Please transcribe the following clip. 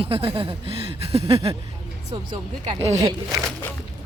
สมๆคือกัน เออ ได้อยู่.